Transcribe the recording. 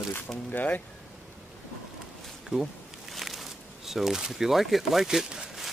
Another fungi. Cool. So if you like it, like it.